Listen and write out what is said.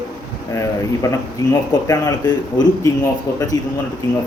ഈ പറഞ്ഞ king of കൊത്തയാണ് ആൾക്ക് ഒരു കിങ് ഓഫ് കൊത്ത ചെയ്തെന്ന് പറഞ്ഞിട്ട് കിങ് ഓഫ്